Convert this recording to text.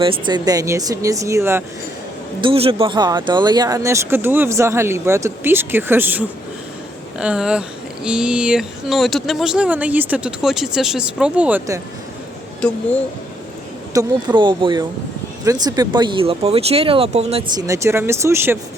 Весь цей день. Я сьогодні з'їла дуже багато, але я не шкодую взагалі, бо я тут пішки хожу. І, ну, і тут неможливо не їсти, тут хочеться щось спробувати. Тому пробую. В принципі, поїла, повечеряла повноцінно. Тірамісу ще.